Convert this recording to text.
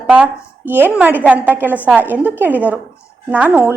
ಏನು ಮಾಡಿದ ಅಂತ ಕೆಲಸ ಎಂದು ಕೇಳಿದರು. ನಾನು.